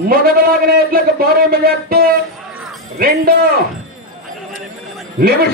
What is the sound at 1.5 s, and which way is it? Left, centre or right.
Speech, right.